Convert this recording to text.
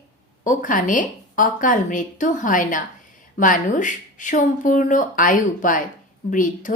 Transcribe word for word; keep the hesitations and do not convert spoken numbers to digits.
ওখানে অকাল মৃত্যু হয় না, মানুষ সম্পূর্ণ আয়ু পায়, বৃদ্ধ।